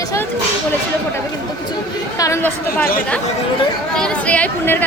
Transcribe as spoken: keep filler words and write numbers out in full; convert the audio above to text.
এসব বলেছিল ফোটাবে, কিন্তু কিছু কারণবশত পারবে না, তাই জন্য শ্রেয়াই পুণ্যের।